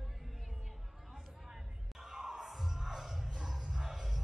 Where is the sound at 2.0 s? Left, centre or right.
Centre.